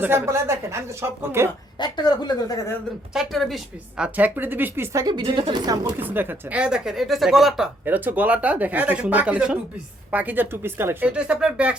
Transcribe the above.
Sample দেখেন, আমি তো সব খুলবো না, একটা করে খুলে খুলে দেখা, 4টা 20 পিস। আচ্ছা, এক পেটিতে 20 পিস থাকে, ভিডিওতে খালি স্যাম্পল কিছু দেখাচ্ছেন। এই দেখেন, এটা হচ্ছে গলাটা। এটা হচ্ছে গলাটা, দেখেন কি সুন্দর collection, 2 piece. Pakiza 2 piece collection. এটা হচ্ছে আপনার ব্যাক।